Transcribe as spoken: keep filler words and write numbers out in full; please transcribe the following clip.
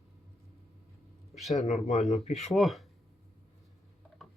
Все нормально пішло.